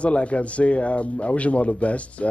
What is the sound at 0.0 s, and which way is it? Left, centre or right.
Speech, left.